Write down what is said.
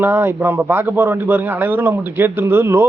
இப்போ நம்ம பார்க்க போகிற வண்டி பாருங்க, அனைவரும் நம்மகிட்ட கேட்டிருந்தது லோ.